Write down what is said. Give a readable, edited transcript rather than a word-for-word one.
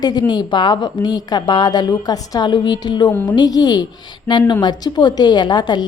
నీ బాధలు కష్టాలు వీటిల్లో మునిగి నన్ను మర్చిపోతే ఎలా తల్లి?